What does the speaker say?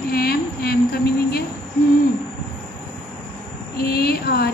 M, M का meaning है हूँ। ARE।